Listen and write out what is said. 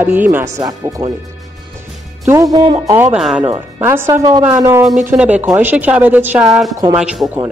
طبیعی مصرف بکنید. دوم، آب انار. مصرف آب انار می‌تونه به کاهش کبد چرب کمک بکنه.